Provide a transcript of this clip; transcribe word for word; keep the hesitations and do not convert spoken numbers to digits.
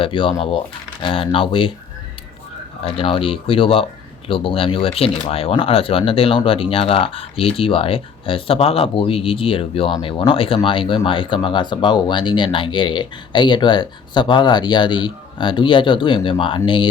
ပြောရမှာပေါ့။အဲနောက်ဘေးအဲကျွန်တော်ဒီခွေးတို့ပေါက်လိုပုံစံမျိုးပဲဖြစ်နေပါရဲ့ပေါ့နော်အဲ့တော့ဆိုတော့နှစ်သင်းလုံးအတွက်ဒီညကအရေးကြီးပါတယ်အဲစပါးကပိုပြီးအရေးကြီးတယ်လို့ပြောရမယ်ပေါ့နော်အိကမာအိမ်ကွင်းမှာအိကမာကစပါးကိုတစ်သီးနဲ့နိုင်ခဲ့တယ်အဲ့ဒီအတွက်စပါးကဒီရာဒီအဲဒုတိယကျော့သူ့အိမ်ကွင်းမှာအနေ